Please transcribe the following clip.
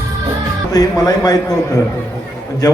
हे मलाही माहीत नव्हतं, पण जेव्हा.